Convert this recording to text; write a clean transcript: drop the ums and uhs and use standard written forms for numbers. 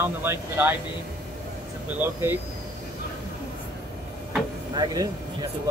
Down the length of an I-beam, simply locate, mag it in.